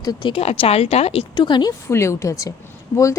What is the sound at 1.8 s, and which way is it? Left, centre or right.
Speech, left.